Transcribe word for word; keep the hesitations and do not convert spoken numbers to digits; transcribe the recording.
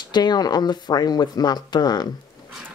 Down on the frame with my thumb.